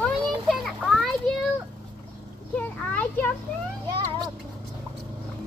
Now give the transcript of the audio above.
Can I jump in? Yeah.